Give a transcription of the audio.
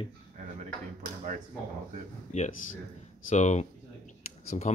And the medically important virus to come with it. Yes. So, some common.